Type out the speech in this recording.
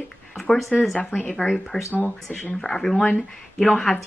Of course, this is definitely a very personal decision for everyone. You don't have to